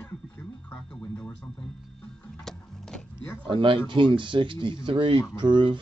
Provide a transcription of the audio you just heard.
Can we crack a window or something? A 1963 proof.